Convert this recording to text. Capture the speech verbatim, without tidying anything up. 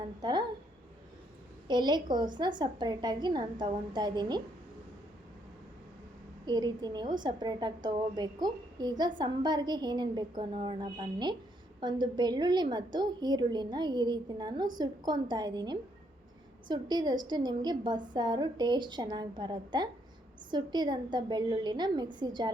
ನಂತರ ಎಲೆಕೋಸನ್ನ ಸಪ್ರೇಟಾಗಿ ನಾನು ತಗೊತಾ ಇದ್ದೀನಿ. ಈ ರೀತಿ ನೀವು ಸಪ್ರೇಟಾಗಿ ತೊಗೋಬೇಕು. ಈಗ ಸಾಂಬಾರಿಗೆ ಏನೇನು ಬೇಕು ನೋಡೋಣ ಬನ್ನಿ. ಒಂದು ಬೆಳ್ಳುಳ್ಳಿ ಮತ್ತು ಈರುಳ್ಳಿನ ಈ ರೀತಿ ನಾನು ಸುಟ್ಕೊತಾ ಇದ್ದೀನಿ. ಸುಟ್ಟಿದಷ್ಟು ನಿಮಗೆ ಬಸ್ಸಾರು ಟೇಸ್ಟ್ ಚೆನ್ನಾಗಿ ಬರುತ್ತೆ. ಸುಟ್ಟಿದಂಥ ಬೆಳ್ಳುಳ್ಳಿನ ಮಿಕ್ಸಿ ಜಾರ್.